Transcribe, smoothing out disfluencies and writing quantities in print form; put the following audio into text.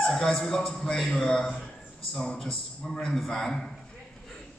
So guys, we'd love to play you a song just when we're in the van.